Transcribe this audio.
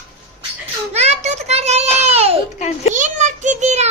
ಏನ್ ಮಾಡ್ತಿದ್ದೀರಾ?